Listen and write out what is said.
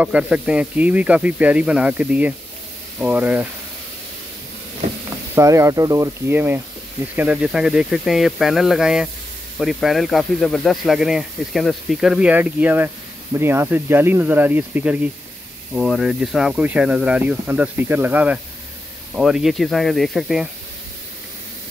कर सकते हैं। की भी काफ़ी प्यारी बना के दी है और सारे ऑटो डोर किए हुए हैं। इसके अंदर जैसा कि देख सकते हैं ये पैनल लगाए हैं और ये पैनल काफ़ी ज़बरदस्त लग रहे हैं। इसके अंदर स्पीकर भी ऐड किया हुआ है। मुझे यहाँ से जाली नज़र आ रही है स्पीकर की, और जिस तरह आपको भी शायद नज़र आ रही हो, अंदर स्पीकर लगा हुआ है। और ये चीज़ देख सकते हैं।